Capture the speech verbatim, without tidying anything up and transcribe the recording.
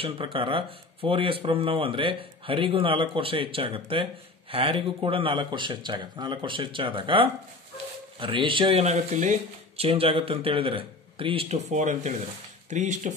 ಪ್ರಕಾರ four years from now ಅಂದ್ರೆ ಹರಿಗೂ ನಾಲ್ಕು ವರ್ಷ ಹೆಚ್ಚಾಗುತ್ತೆ, ಹ್ಯಾರಿಗೂ ಕೂಡ ನಾಲ್ಕು ವರ್ಷ ಹೆಚ್ಚಾಗುತ್ತೆ. ನಾಲ್ಕು ವರ್ಷ ಹೆಚ್ಚಾದಾಗ ರೇಷಿಯೋ ಏನಾಗುತ್ತೆ ಇಲ್ಲಿ ಚೇಂಜ್ ಆಗುತ್ತೆ ಅಂತ ಹೇಳಿದರೆ three ಇಷ್ಟು ಫೋರ್ ಅಂತ ಹೇಳಿದರೆ ತ್ರೀ ಇಷ್ಟು.